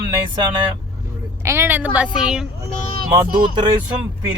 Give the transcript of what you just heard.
നൈസാണ്. എങ്ങനെയുണ്ട് ബസ്സി? മധൂത്ത് റൈസും.